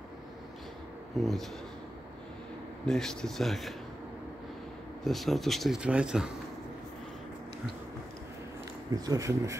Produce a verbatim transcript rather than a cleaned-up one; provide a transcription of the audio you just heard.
Вот. Nächster Tag. Das Auto steht weiter. Mit offenem.